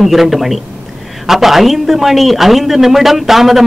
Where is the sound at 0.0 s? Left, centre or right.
Centre.